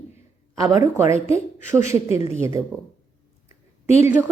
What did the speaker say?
আবারও কড়াইতে সর্ষের তেল দিয়ে দেব। তেল যখন